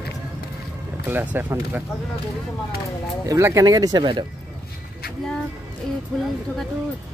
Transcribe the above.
এইফালে আছে এখন দোকান। এইবিলাক কেনেকৈ দিছে বাইদেউ? এইবিলাক এই ফুল থকাটো।